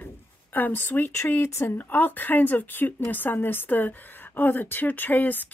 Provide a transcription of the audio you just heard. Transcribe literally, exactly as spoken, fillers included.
um, sweet treats and all kinds of cuteness on this. The, oh, the tier tray is